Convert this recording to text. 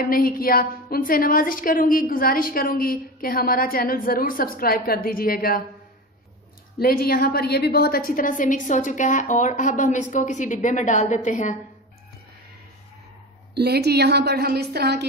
नहीं किया, उनसे नवाजिश करूंगी, गुजारिश करूंगी कि हमारा चैनल ज़रूर सब्सक्राइब कर दीजिएगा। ले जी, यहाँ पर ये भी बहुत अच्छी तरह से मिक्स हो चुका है और अब हम इसको किसी डिब्बे में डाल देते हैं। ले जी, यहाँ पर हम इस तरह की।